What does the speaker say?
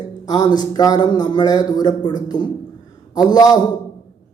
ആ നിസ്കാരം നമ്മളെ ദൂരപ്പെടുത്തും. അള്ളാഹു.